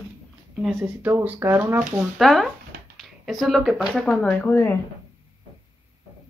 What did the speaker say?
Necesito buscar una puntada. Eso es lo que pasa cuando dejo de